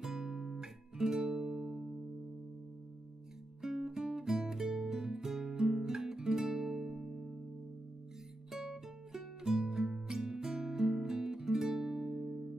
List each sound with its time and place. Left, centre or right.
0.0 s music: centre
3.6 s music: centre
8.5 s music: centre